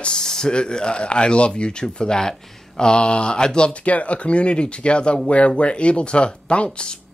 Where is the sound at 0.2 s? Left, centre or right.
Centre.